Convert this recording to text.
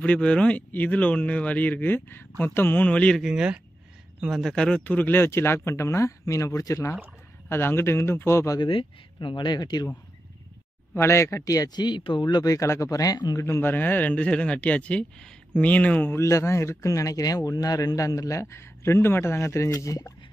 இப்படி போயிடும். இதில் ஒன்று வழி இருக்குது. மொத்தம் 3 வழி இருக்குங்க. நம்ம அந்த கருவை தூருக்குள்ளே வச்சு லாக் பண்ணிட்டோம்னா மீனை பிடிச்சிடலாம். அது அங்கிட்டும் இங்கிட்டும் போக பார்க்குது. நம்ம வலையை கட்டிடுவோம். வலையை கட்டியாச்சு. இப்போ உள்ளே போய் கலக்க போகிறேன். இங்கிட்டும் பாருங்கள், ரெண்டு சைடும் கட்டியாச்சு. மீன் உள்ளே தான் இருக்குன்னு நினைக்கிறேன். ஒன்றா ரெண்டான்னு தெரியல, ரெண்டு மட்டும் தாங்க தெரிஞ்சிச்சு.